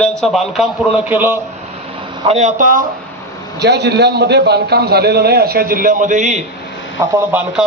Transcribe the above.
जिल्ह्यांचं बांधकाम पूर्ण केलं आणि आता ज्या जिल्ह्यांमध्ये बांधकाम झालेलं नाही अशा जिल्ह्यामध्येही आपण बांधकाम.